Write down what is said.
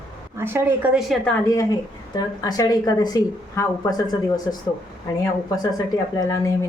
आषाढी एकादशी आता आली आहे, तर आषाढी एकादशी हा उपवासाचा दिवस असतो आणि या उपवासासाठी आपल्याला नेहमी.